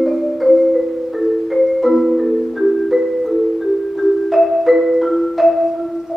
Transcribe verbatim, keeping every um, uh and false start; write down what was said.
(no speech)